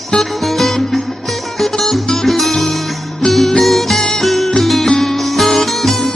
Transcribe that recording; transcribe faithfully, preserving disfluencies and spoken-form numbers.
(no speech)